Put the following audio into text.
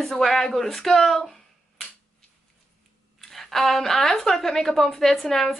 This is where I go to school. I was going to put makeup on for this and I was